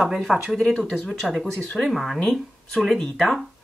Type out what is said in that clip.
Ve le faccio vedere tutte swatchate così sulle mani, sulle dita.